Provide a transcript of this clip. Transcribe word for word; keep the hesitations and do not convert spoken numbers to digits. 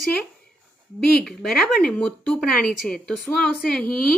છે? બિગ, બરાબર ને? મોટું પ્રાણી છે. તો શું આવશે અહીં?